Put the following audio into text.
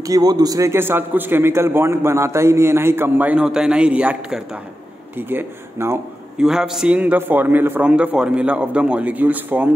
कि वो दूसरे के साथ कुछ केमिकल बॉन्ड बनाता ही नहीं है, ना ही कंबाइन होता है, ना ही रिएक्ट करता है, ठीक है। Now you have seen the formula, from the formula of the molecules formed.